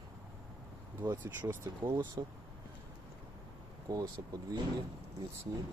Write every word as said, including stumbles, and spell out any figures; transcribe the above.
двадцять шосте колесо. Колеса подвійні, міцні.